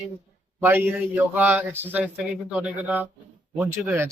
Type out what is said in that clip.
বা এই যোগা এক্সারসাইজ থেকে কিন্তু অনেকটা বঞ্চিত হয়ে যাচ্ছে।